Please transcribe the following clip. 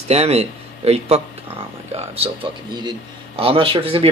Damn it. Are you fuck? Oh my god, I'm so fucking heated. I'm not sure if it's gonna be a